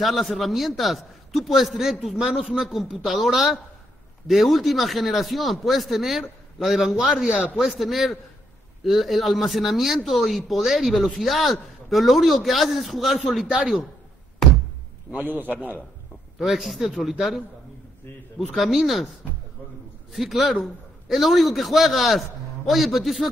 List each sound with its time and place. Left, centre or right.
0.0 s a man's voice: centre
15.1 s a man's voice: right
16.3 s a man's voice: centre
18.5 s a man's voice: centre
20.1 s a man's voice: centre